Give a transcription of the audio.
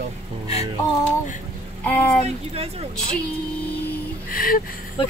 For real. O M G. Look.